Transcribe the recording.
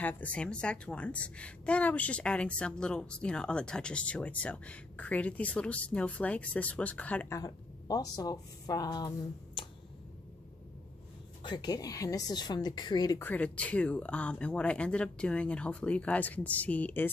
Have the same exact ones. Then I was just adding some little, you know, other touches to it. So created these little snowflakes. This was cut out also from Cricut, and this is from the Create a Critta 2. And what I ended up doing, and hopefully you guys can see, is